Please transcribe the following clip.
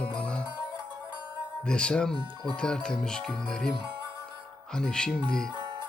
Bana desem o tertemiz günlerim, hani şimdi.